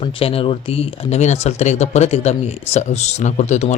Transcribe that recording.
पण चॅनलवरती नवीन असाल तर एकदा परत एकदा मी सूचना करतोय तुम्हाला.